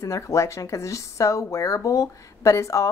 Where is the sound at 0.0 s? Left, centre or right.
Left.